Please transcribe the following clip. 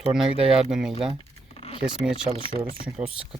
Tornavida yardımıyla kesmeye çalışıyoruz. Çünkü o sıkı.